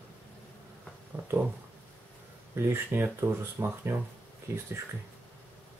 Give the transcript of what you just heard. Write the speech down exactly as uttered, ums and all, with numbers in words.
Потом лишнее тоже смахнем кисточкой.